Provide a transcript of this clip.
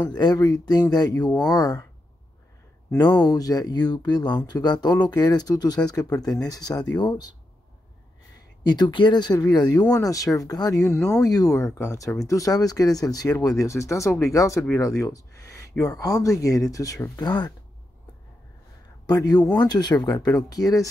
Everything that you are knows that you belong to God. Todo lo que eres tú, tú sabes que perteneces a Dios. Y tú quieres servir a Dios. You want to serve God. You know you are God's servant. Tú sabes que eres el siervo de Dios. Estás obligado a servir a Dios. You are obligated to serve God. But you want to serve God. Pero quieres